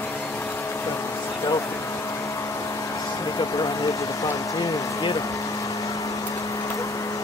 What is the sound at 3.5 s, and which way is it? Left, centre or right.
Vehicle, left.